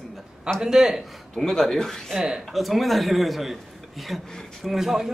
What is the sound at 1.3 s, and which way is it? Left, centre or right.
Speech, centre.